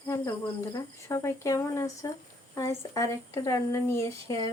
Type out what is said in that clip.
Hello বন্ধুরা, সবাই কেমন আছো? আজ আরেকটা রান্না নিয়ে শেয়ার।